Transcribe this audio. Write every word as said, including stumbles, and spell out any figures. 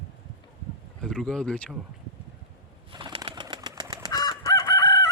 A druga odleciała.